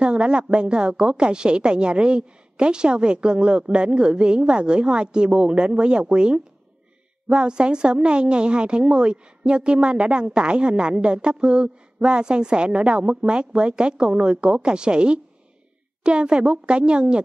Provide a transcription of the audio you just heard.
Thân đã lập bàn thờ cố ca sĩ tại nhà riêng. Các sao Việt lần lượt đến gửi viếng và gửi hoa chia buồn đến với gia quyến. Vào sáng sớm nay ngày 2 tháng 10, Nhật Kim Anh đã đăng tải hình ảnh đến thắp hương và san sẻ nỗi đau mất mát với các con nuôi cố ca sĩ. Trên Facebook cá nhân, Nhật